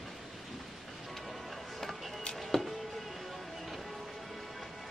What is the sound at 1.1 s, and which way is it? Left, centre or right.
Music, centre.